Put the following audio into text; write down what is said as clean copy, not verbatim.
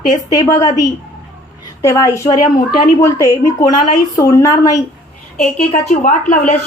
तेच ते बघ आधी. तेव्हा ऐश्वर्या मोठ्याने बोलते, मी कोणालाही सोडणार नाही, एकेकाची वाट लावल्याशिवाय.